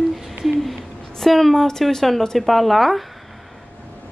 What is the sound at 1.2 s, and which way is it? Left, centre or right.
A woman's voice, centre.